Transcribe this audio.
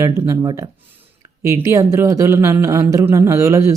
అంటుందన్నమాట. ఏంటి అందరూ నన్ను అదోలా.